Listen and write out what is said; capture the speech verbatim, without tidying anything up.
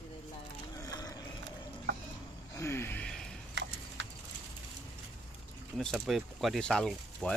सबै कति साल भयो।